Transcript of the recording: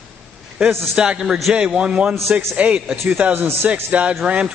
This is stock number J1168, a 2006 Dodge Ram.